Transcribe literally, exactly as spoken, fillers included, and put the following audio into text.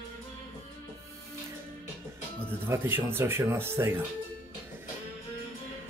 Od dwa tysiące osiemnastego.